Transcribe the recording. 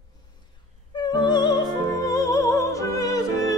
L'enfant Jésus.